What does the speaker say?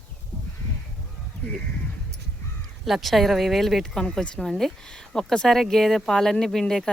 ఇది 1,20,000 పెట్టి కొనుక్కొచ్చినామండి. ఒక్కసారి గేదె పాలన్నీ పిండే.